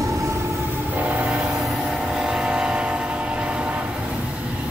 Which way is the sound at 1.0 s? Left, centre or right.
Right.